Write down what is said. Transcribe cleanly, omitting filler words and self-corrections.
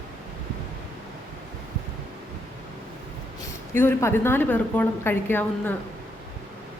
ഇതൊരു 14 പേർക്കോളം കഴിക്കാവുന്ന.